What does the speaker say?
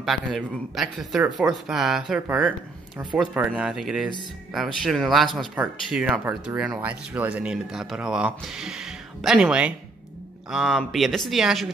Back to the third part, or fourth part now, I think it is. That should have been the last one was part 2, not part 3. I don't know why I just realized I named it that, but oh well. But anyway, but yeah, this is the Astro.